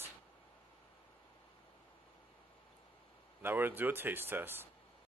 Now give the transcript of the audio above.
Now we're going to do a taste test.